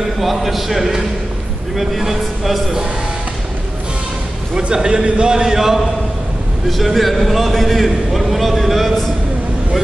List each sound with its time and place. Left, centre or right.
0.2 s a man's voice: centre
4.6 s a man's voice: centre
5.3 s a man's voice: centre
6.8 s a man's voice: centre